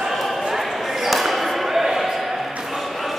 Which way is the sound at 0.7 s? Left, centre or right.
Centre.